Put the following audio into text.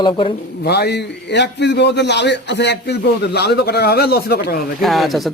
লাভ করেন? ভাই, এক পিস গরুতে লাভে আছে, এক পিস গরুতে লাভে বা কত টাকা হবে, লসে বা কত টাকা হবে। আচ্ছা আচ্ছা।